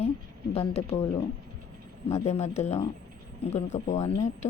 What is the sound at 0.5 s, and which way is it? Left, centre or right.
Speech, left.